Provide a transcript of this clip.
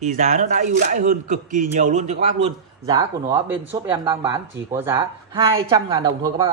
Thì giá nó đã ưu đãi hơn cực kỳ nhiều luôn cho các bác luôn. Giá của nó bên shop em đang bán chỉ có giá 200.000 đồng thôi các bác.